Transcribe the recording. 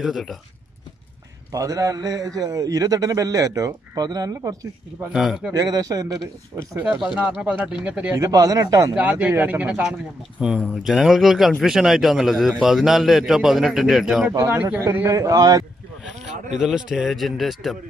28. 14-ന് 28-ന് ബെല്ലേറ്റോ, 14-ന് കുറച്ച് ഏകദേശം അതിന്റെ ഒരു 16-ന് 18 ഇങ്ങനത്തെ. ഇത് 18ആണ്. ഇങ്ങനെ കാണുന്നത്. ജനങ്ങൾക്ക് കൺഫ്യൂഷൻ ആയിട്ടാന്നുള്ളത്. 14-ന്റെ ഏറ്റോ 18-ന്റെ ഏറ്റോ. 18-ന്റെ. ഇതെല്ലാം സ്റ്റേജിന്റെ സ്റ്റെപ്പ്.